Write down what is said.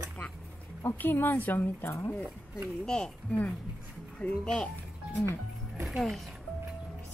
大きいマンション見たん？うん。ほんで、うん。ほんで、うん。よいしょ。